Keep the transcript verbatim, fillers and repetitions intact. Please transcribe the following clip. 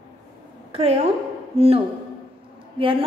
Crayon? No. We are not.